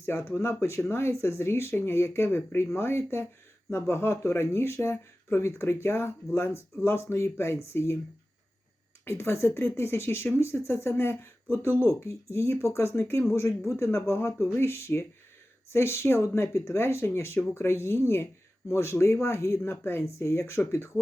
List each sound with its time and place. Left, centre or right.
0.0 s speech: left
9.0 s speech: left